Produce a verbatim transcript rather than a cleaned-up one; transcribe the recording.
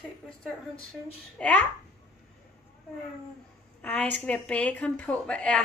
Se, hvis det han synes. Ja. Øhm. Ej, skal vi have bacon på? Hvad er?